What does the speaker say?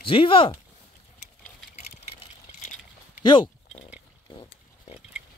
Ziva! Heel.